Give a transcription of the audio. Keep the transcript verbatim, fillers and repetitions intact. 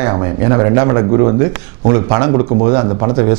அமையும். ஏன்னா ரெண்டாம் இட குரு வந்து உங்களுக்கு பணம் கொடுக்கும்போது அந்த பணத்தை வேஸ்ட்.